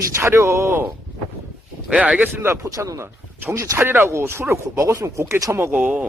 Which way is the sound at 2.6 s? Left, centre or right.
Right.